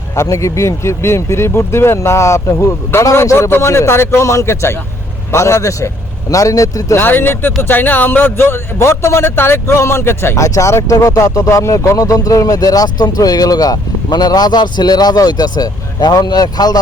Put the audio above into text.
আপনি কি বিএনপির ভোট দিবেন না আপনি বেড়া আমরা বর্তমানে মানুষের ভোট দিবেন? তারেক রহমানকে চাই বাংলাদেশে। নারী নেতৃত্ব চান না? নারী নেতৃত্ব চাই না আমরা, বর্তমানে তারেক রহমানকে চাই। আচ্ছা, আরেকটা কথা, তো আপনার গণতন্ত্রের মধ্যে রাজতন্ত্র হয়ে গেল গা, মানে রাজার ছেলে রাজা হইতাছে এখন। খালেদা।